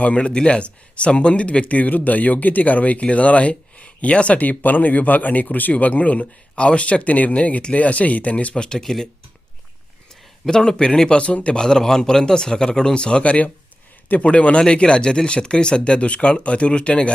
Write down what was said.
भाव दिल्यास संबंधित व्यक्तीविरुद्ध योग्य ती कारवाई केली जाणार आहे. यासाठी पणन विभाग आणि कृषी विभाग मिळून आवश्यक ते निर्णय घेतले, असेही त्यांनी स्पष्ट केले. मित्रांनो, पेरणीपासून ते बाजारभावांपर्यंत सरकारकडून सहकार्य. ते पुढे म्हणाले की राज्यातील शेतकरी सध्या दुष्काळ, अतिवृष्टी आणि